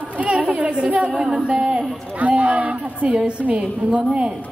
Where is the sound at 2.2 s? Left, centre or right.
Right.